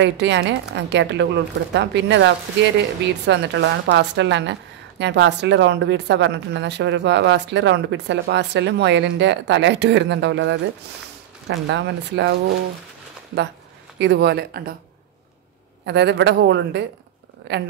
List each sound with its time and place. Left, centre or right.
0.0 s speech: right
13.9 s speech: right
15.8 s speech: right